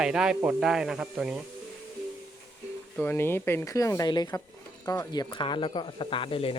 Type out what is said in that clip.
ส่ได้ปลดได้นะครับตัวนี้ ตัวนี้เป็นเครื่อง direct ครับ ก็เหยียบคลัตช์แล้วก็สตาร์ทได้เลยนะ